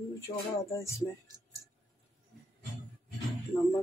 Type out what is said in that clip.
निचोड़ा आधा इसमें नमक।